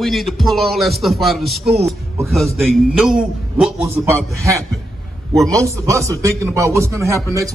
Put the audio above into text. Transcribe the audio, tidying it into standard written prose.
We need to pull all that stuff out of the schools because they knew what was about to happen. Where most of us are thinking about what's going to happen next.